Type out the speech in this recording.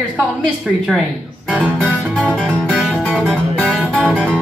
It's called Mystery Train.